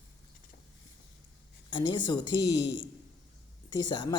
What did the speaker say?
อันนี้สูตรที่สามารถ